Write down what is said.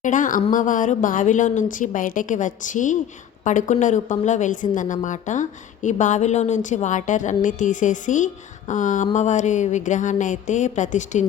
ఇక్కడ అమ్మవారు బావిలో నుంచి బయటకి వచ్చి పడుకున్న రూపంలో వెలిసిందన్నమాట. ఈ బావిలో నుంచి వాటర్ అన్ని తీసేసి అమ్మవారి విగ్రహాన్ని అయితే ప్రతిష్ఠించారు.